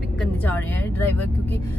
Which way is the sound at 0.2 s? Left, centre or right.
Centre.